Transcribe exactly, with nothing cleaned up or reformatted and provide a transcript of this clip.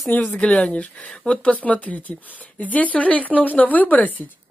Не взглянешь. Вот посмотрите. Здесь уже их нужно выбросить.